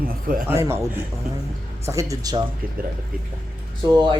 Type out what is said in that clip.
Ay, maudi. Ay, sakit jud siya. Sakit dira dapita. So,